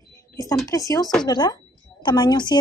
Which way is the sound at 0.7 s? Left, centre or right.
Centre.